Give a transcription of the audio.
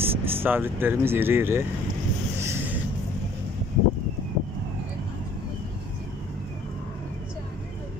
İstavritlerimiz iri iri.